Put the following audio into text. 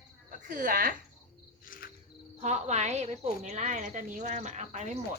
มะเขือ เพาะไว้ไปปลูกในไร่แล้วตอนนี้ว่ามาเอาไปไม่หมด